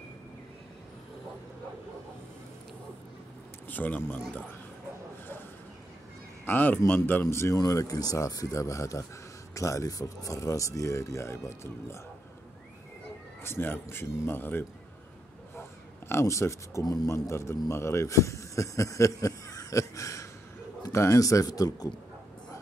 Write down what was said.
شو المنظر، عارف منظر مزيون، ولكن صافي دابا هذا طلع لي في الراس ديالي يا عباد الله. خصني عاود نمشي للمغرب، عاود صيفط لكم المنظر ديال المغرب. بقى صيفط لكم.